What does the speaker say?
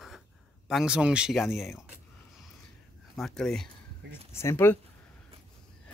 방송 시간이에요. 막걸리 샘플.